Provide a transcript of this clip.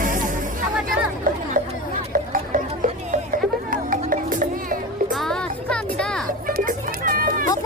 아, 축하합니다.